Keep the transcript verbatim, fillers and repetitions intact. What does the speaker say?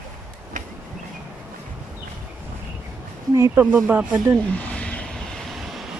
May pababa pa dun.